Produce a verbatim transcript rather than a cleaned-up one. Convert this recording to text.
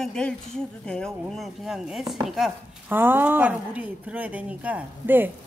내일 드셔도 돼요. 오늘 그냥 했으니까 아. 고춧가루 물이 들어야 되니까. 네.